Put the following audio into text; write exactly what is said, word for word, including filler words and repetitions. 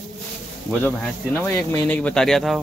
वो जो भैंस थी ना, वो एक महीने की बता रहा था।